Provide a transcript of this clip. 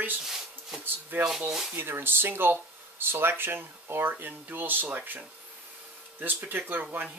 It's available either in single selection or in dual selection. This particular one